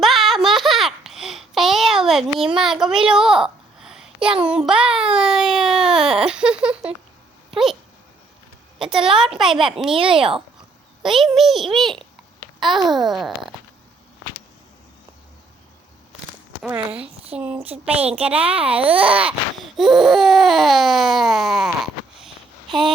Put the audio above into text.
บ้ามากใครเอาแบบนี้มาก็ไม่รู้ อย่างบ้าเลยอ่ะ เฮ้ย เราจะรอดไปแบบนี้เลยเหรอ เฮ้ยไม่เออ มาฉันไปเองก็ได้เออเออ